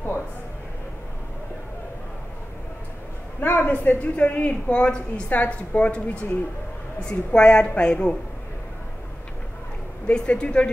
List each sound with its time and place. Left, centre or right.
3.3 s a woman's voice: left; by 8.2 s centre
10.0 s a woman's voice: centre